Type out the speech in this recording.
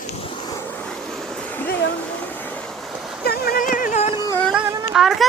Bir de yanımda.